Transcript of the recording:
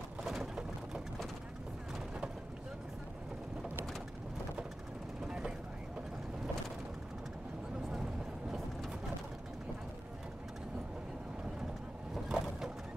あれはよ。